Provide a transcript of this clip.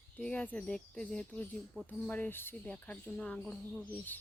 ঠিক আছে, দেখতে যেহেতু প্রথমবার এসেছি, দেখার জন্য আগ্রহ বেশি।